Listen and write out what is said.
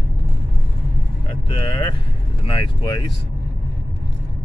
Right there is a nice place.